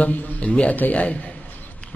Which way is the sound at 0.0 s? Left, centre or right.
Left.